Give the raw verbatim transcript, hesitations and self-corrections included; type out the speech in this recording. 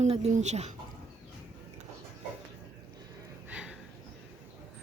Na din siya.